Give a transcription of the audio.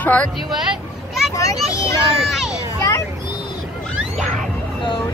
Shark. Do what? Sharky. Sharky. So.